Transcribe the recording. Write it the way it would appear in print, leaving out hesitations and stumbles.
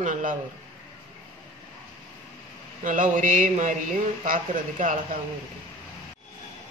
நல்லா வரும். நல்லா ஒரே மாதிரியும் பார்க்குறதுக்கு அழகாகவும் இருக்கும்.